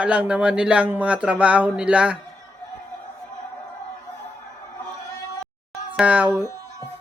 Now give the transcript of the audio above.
Lang naman nila ang mga trabaho nila.